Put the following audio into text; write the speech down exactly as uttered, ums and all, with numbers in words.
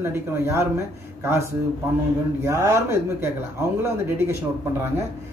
நடிக்கிறோம் யாருமே காசு பணம் வேணும் யாருமே எதுவுமே கேட்கல. அவங்களும் வந்து டெடிகேஷன் ஒர்க் பண்ணுறாங்க.